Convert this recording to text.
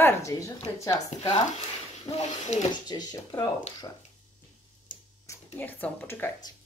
Bardziej, że te ciastka, no otwórzcie się, proszę. Nie chcą, poczekajcie.